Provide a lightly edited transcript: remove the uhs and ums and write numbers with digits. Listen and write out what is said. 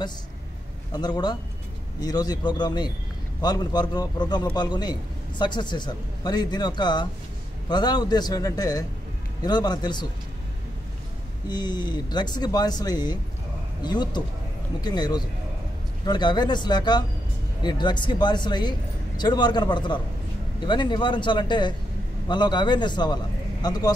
అందరూ కూడా ఈరోజు ఈ ప్రోగ్రామ్ని ప్రోగ్రాంలో పాల్గొని సక్సెస్ చేశారు. మరి దీని యొక్క ప్రధాన ఉద్దేశం ఏంటంటే, ఈరోజు మనకు తెలుసు, ఈ డ్రగ్స్కి బానిసలయ్యి యూత్ ముఖ్యంగా ఈరోజు వాళ్ళకి అవేర్నెస్ లేక ఈ డ్రగ్స్కి బానిసలయ్యి చెడు మార్గాన పడుతున్నారు. ఇవన్నీ నివారించాలంటే మనలో ఒక అవేర్నెస్ రావాలి. అందుకోసం.